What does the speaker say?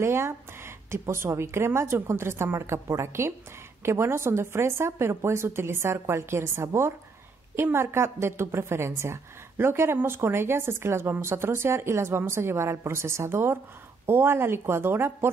Tipo suavicremas. Yo encontré esta marca por aquí, que bueno, son de fresa, pero puedes utilizar cualquier sabor y marca de tu preferencia. Lo que haremos con ellas es que las vamos a trocear y las vamos a llevar al procesador o a la licuadora.